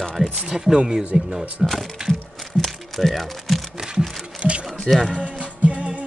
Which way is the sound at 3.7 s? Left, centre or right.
Centre.